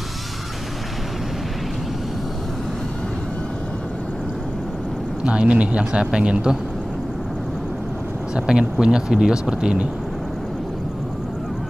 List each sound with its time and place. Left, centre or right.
5.2 s speech: right
8.4 s speech: centre